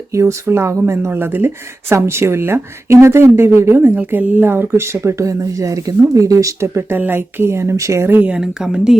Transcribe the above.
Useful ആകുമെന്നുള്ളതിൽ സംശയമില്ല. ഇന്നത്തെ എന്റെ വീഡിയോ നിങ്ങൾക്ക് എല്ലാവർക്കും ഇഷ്ടപ്പെട്ടു എന്ന് വിചാരിക്കുന്നു. വീഡിയോ ഇഷ്ടപ്പെട്ടാൽ ലൈക്ക് ചെയ്യാനും ഷെയർ ചെയ്യാനും കമൻറ്റ്.